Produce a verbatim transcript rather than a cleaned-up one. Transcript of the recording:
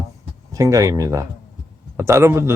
생각입니다. 다른 분들.